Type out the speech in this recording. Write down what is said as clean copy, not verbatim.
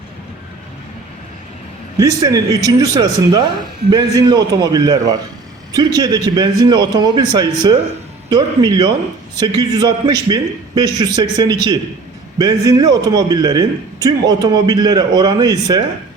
Listenin 3. sırasında benzinli otomobiller var. Türkiye'deki benzinli otomobil sayısı 4 milyon 860 bin 582. Benzinli otomobillerin tüm otomobillere oranı ise